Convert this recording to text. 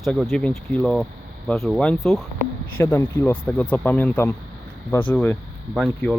Z czego 9 kg ważył łańcuch, 7 kg z tego co pamiętam ważyły bańki.